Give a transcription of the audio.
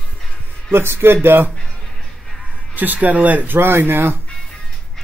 Looks good though. Just got to let it dry now.